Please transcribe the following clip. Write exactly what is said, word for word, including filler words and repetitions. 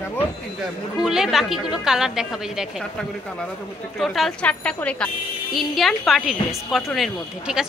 খুলে বাকিগুলো কালার দেখাবে। দেখেন টোটাল চারটা করে Indian party dress কটনের মধ্যে, ঠিক আছে।